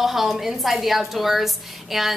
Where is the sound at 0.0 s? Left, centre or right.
Centre.